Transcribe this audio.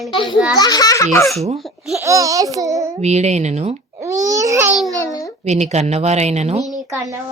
యేసు యేసు వీడైనను వీరైనను వీని కన్నవారైనను. వీని కన్న.